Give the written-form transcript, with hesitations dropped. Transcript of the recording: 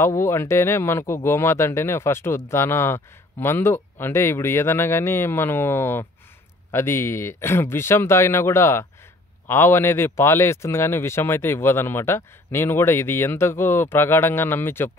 ఆవు అంటేనే మనకు గోమాత అంటేనే ఫస్ట్ తన మందు అంటే ఇప్పుడు ఏదైనా కానీ మనము అది విషం తాగినా కూడా ఆవు అనేది పాలే ఇస్తుంది కానీ విషం అయితే ఇవ్వదనమాట. నేను కూడా ఇది ఎంతకు ప్రగాఢంగా నమ్మి చెప్తున్నాను.